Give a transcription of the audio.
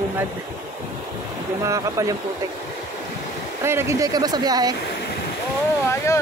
Bungad. Medyo makakapal yung putik. Pre, nag-enjoy ka ba sa biyahe? Oo, ayos.